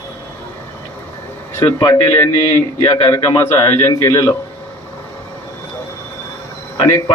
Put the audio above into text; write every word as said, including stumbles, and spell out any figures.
श्रीयुत पाटील यांनी या कार्यक्रमाचं आयोजन केलेलं आणि एक.